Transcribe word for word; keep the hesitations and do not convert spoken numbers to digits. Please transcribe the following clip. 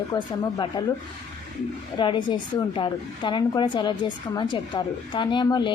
కోసము బట్టలు రెడీ చేస్తూ ఉంటారు. తనని కూడా సెలెక్ట్ చేసుకోమని చెప్తారు. తనేమో.